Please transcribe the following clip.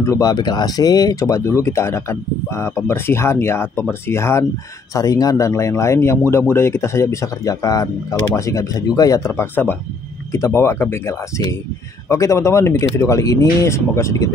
Dulu bawa bengkel AC, coba dulu kita adakan pembersihan ya, pembersihan, saringan dan lain-lain yang mudah-mudah ya kita saja bisa kerjakan. Kalau masih nggak bisa juga ya terpaksa kita bawa ke bengkel AC. Oke teman-teman, demikian video kali ini, semoga sedikit.